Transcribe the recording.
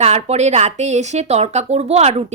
তারপরে রাতে এসে তড়কা করব আর রুটি।